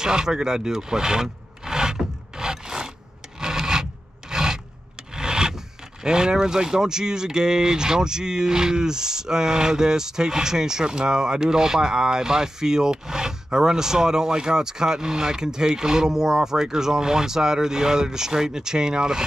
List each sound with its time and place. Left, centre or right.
0.0 s wood: centre
3.3 s rub: centre
4.3 s filing: centre
5.1 s rub: centre
6.0 s speech: centre